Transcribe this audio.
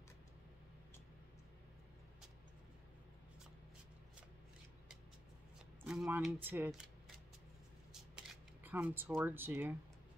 And wanting to come towards you.